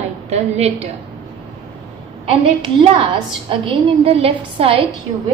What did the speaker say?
Write the letter. And at last, again in the left side, you will